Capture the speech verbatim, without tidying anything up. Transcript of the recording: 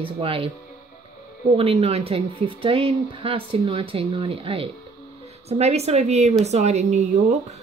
Way. Born in nineteen fifteen, passed in nineteen ninety-eight. So maybe some of you reside in New York.